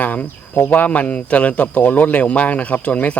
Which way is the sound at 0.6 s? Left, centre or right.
Left.